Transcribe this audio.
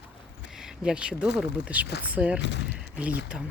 Як чудово робити шпацер літом.